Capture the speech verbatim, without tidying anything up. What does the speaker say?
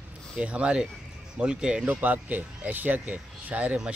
कि हमारे मुल्क के इंडो पाक के एशिया के शायर।